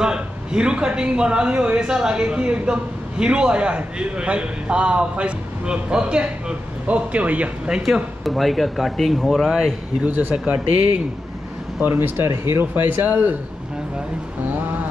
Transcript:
Hero cutting बना दियो, ऐसा लगे कि एकदम हीरो आया है। हाँ ओके ओके भैया, thank you. भाई का कटिंग हो रहा है, हीरो जैसा कटिंग। और मिस्टर हीरो फैसल। हाँ भाई। हाँ।